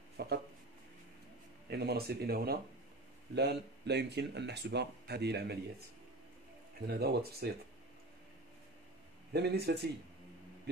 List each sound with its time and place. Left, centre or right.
0.2 s speech: right
1.7 s speech: right
6.9 s speech: right
9.3 s speech: right